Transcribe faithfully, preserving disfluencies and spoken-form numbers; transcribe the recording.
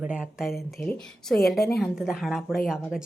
ಆಗ್ತಾ ಇದೆ ಅಂತ ಹೇಳಿ. ಸೊ ಎರಡನೇ ಹಂತದ ಹಣ ಕೂಡ ಯಾವಾಗ.